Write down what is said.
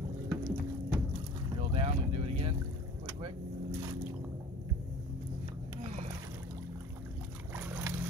Reel down and do it again. Quick, quick.